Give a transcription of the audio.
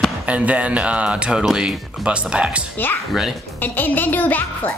And then totally bust the packs. Yeah. You ready? And then do a backflip.